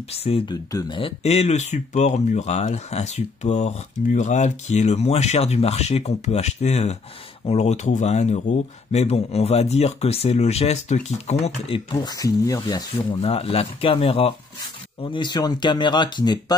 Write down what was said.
C de 2 mètres. Et le support mural, un support mural qui est le moins cher du marché qu'on peut acheter, on le retrouve à 1 euro. Mais bon, on va dire que c'est le geste qui compte. Et pour finir, bien sûr, on a la caméra. On est sur une caméra qui n'est pas